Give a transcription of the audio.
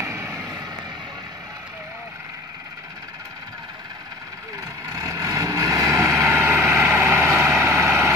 (no speech)